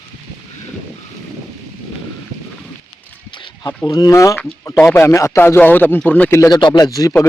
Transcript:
हा पूर्ण टॉप आहे. आम्ही आता जो आहोत आपण पूर्ण किल्ल्याच्या टॉपला, जी पगडी.